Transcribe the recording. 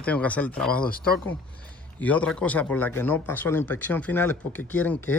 Tengo que hacer el trabajo de estuco. Y otra cosa por la que no pasó la inspección final es porque quieren que